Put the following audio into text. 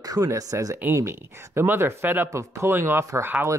Kunis as Amy, the mother fed up of pulling off her holiday.